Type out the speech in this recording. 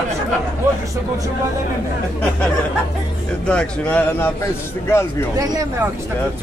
Όχι, στον Κουτσούμπα δεν είναι. Εντάξει, να πέσει στην κάλπη όμως. Δεν λέμε όχι στο.